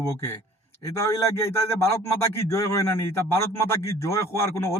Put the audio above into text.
বুড়বকে। এটা অইলা গিয়া, এটা যে ভারত মাতা কি জয় কয় না নি, এটা ভারত মাতা কি জয় কওয়ার কোনো